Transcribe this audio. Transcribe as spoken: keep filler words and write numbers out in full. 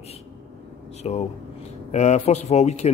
So uh, first of all, we can